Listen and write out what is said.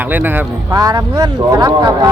ากเลยนะครับนี่ ปลาน้ำเงินสลับกับ